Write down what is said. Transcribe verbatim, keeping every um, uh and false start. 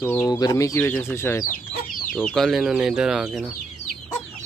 तो गर्मी की वजह से शायद। तो कल इन्होंने इधर आके ना।